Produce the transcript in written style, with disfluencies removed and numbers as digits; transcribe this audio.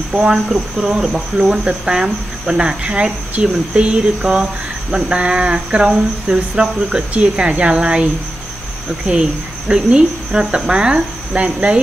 ព័ន្ធគ្រប់គ្រងរបស់ខ្លួនទៅតាមបណ្ដាខេត្តជាមន្ទីរឬក៏បណ្ដាក្រុងឬស្រុកឬក៏ជាការិយាល័យ។ OK ដូចនេះរដ្ឋបាលដែនដី។